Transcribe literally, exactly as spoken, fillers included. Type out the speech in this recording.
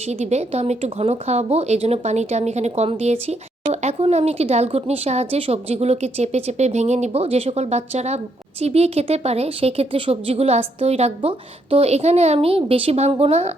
দিবে। তো আমি একটু ঘন খাওয়াবো, এই জন্য পানিটা আমি এখানে কম দিয়েছি। তো এখন আমি একটি ডাল ঘুটনির সাহায্যে সবজিগুলোকে চেপে চেপে ভেঙে নিব। যে সকল বাচ্চারা চিবিয়ে খেতে পারে সেই ক্ষেত্রে সবজিগুলো আস্তই রাখবো। তো এখানে আমি বেশি ভাঙবো না।